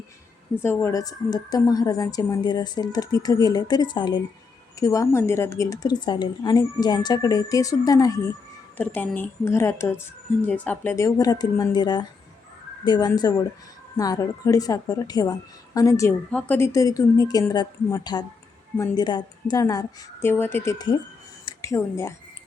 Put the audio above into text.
जवळच दत्त महाराजांचे मंदिर असेल तर तिथं गेले तरी चालेल किंवा मंदिरात गेलं तरी चालेल. आणि ज्यांच्याकडे ते सुद्धा नाही तर त्यांनी घरातच म्हणजेच आपल्या देवघरातील देवांजवळ नारळ खडीसाखर ठेवा. आणि जेव्हा कधीतरी तुम्ही केंद्रात, मठात, मंदिरात जाणार तेव्हा ते तेथे ठेवून द्या.